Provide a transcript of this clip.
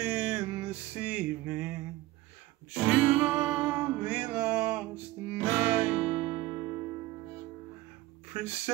In this evening, but you've only lost the night.